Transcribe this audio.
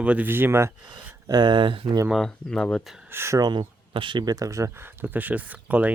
Nawet w zimę nie ma nawet szronu na szybie, także to też jest kolejny.